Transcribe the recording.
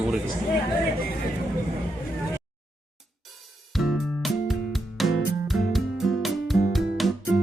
100 രൂപ.